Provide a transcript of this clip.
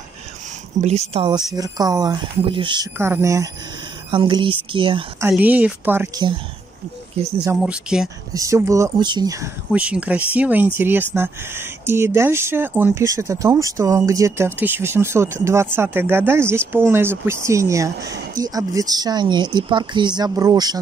Блистало, сверкало, были шикарные английские аллеи в парке, заморские. Все было очень-очень красиво, интересно. И дальше он пишет о том, что где-то в 1820-х годах здесь полное запустение и обветшание, и парк весь заброшен.